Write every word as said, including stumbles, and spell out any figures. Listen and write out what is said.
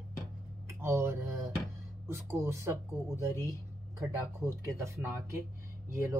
और उसको सबको उधर ही खड्डा खोद के दफना के ये लोग।